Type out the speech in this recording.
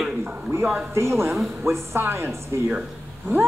We are dealing with science here.